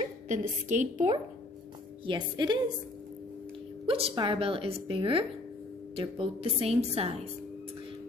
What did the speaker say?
Than the skateboard? Yes, it is. Which barbell is bigger? They're both the same size.